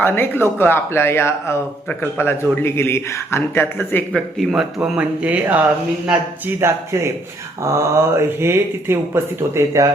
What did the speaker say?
अनेक लोक आपल्या या प्रकल्पाला जोडली गेली आणि त्यातलंच एक व्यक्तिमत्व म्हणजे मीनाजी दाखले हे तिथे उपस्थित होते त्या.